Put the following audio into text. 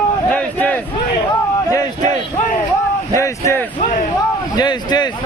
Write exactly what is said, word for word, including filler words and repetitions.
Justice, justice, justice, justice.